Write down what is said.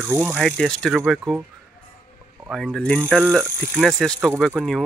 Room height ಎಷ್ಟಿರಬೇಕು and lintel thickness ಎಷ್ಟು ತೊಗೋಬೇಕು ನೀವು.